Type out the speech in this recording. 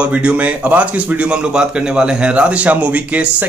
Video में। अब आज की इस वीडियो में हम लोग बात करने वाले हैं राधेश्याम मूवी के।